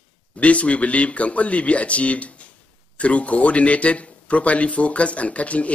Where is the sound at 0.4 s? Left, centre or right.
Left.